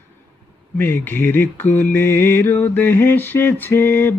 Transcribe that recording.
মেঘের কোলে রোদ হেসেছে।